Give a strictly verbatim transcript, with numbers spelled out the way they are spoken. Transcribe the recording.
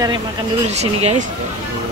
Cari makan dulu di sini, guys.